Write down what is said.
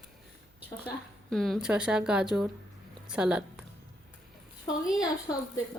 শশা। শসা, গাজর, সালাদ। সবই আর সব দেখা।